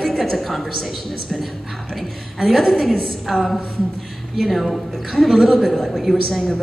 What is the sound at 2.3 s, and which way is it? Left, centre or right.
A woman's voice, centre.